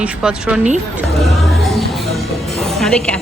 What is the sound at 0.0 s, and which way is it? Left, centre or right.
Speech, centre.